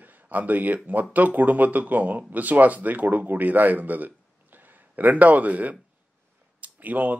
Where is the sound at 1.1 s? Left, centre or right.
Right.